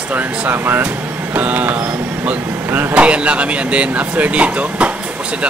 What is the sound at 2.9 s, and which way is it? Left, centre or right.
Speech, centre.